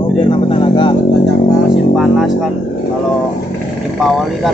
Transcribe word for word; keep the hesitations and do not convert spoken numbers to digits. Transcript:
Biar nambah tenaga. Mesin panas kan kalau timpa oli kan.